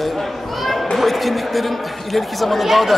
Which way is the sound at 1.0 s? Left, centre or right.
Centre.